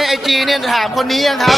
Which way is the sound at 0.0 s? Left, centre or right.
Centre.